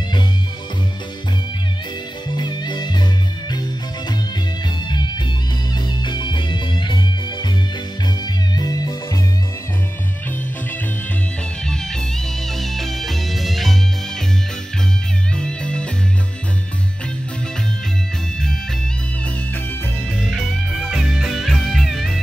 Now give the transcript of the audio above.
(no speech)